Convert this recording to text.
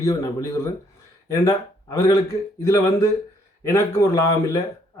நான் வெளியிடுறேன். ஏண்டா அவர்களுக்கு இதில் வந்து எனக்கும் ஒரு லாபம் இல்லை.